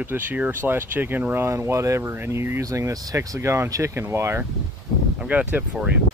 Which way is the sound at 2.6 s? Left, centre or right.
Right.